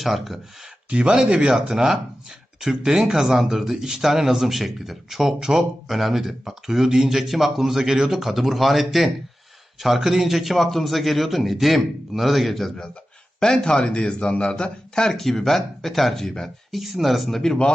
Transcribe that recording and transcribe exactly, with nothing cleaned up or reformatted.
Şarkı. Divan edebiyatına Türklerin kazandırdığı iki tane nazım şeklidir. Çok çok önemlidir. Bak tuyu deyince kim aklımıza geliyordu? Kadı Burhanettin. Şarkı deyince kim aklımıza geliyordu? Nedim. Bunlara da geleceğiz birazdan. Bent halinde yazılanlarda terkibi bent ve tercihi bent. İkisinin arasında bir bağ.